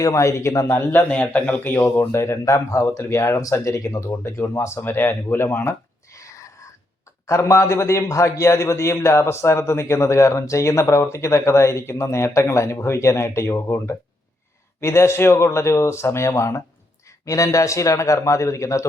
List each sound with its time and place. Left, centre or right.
0.0 s a man's voice: left
1.1 s speech: centre
2.1 s a man's voice: left